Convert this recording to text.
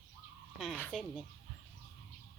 5 เซนนี่